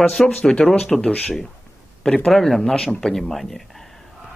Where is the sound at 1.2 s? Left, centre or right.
Centre.